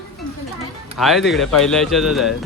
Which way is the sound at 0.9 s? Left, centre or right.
Centre.